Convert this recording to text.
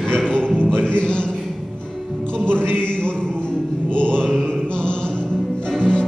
Me acompañar como río rumbo al mar.